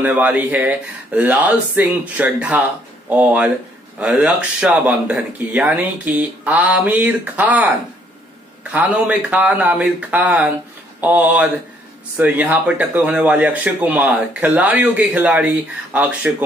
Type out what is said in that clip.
होने वाली है लाल सिंह चड्ढा और रक्षाबंधन की, यानी कि आमिर खान, खानों में खान आमिर खान, और यहां पर टक्कर होने वाली अक्षय कुमार, खिलाड़ियों के खिलाड़ी अक्षय।